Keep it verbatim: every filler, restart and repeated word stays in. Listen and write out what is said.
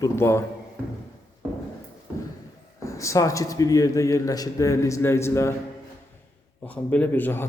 Turba. Sakit bir yerdə yerləşir, dəyərli izləyicilər. Baxın, belə bir rahat.